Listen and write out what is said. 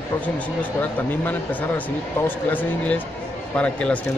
Próximo ciclo escolar también van a empezar a recibir todos clases de inglés para que las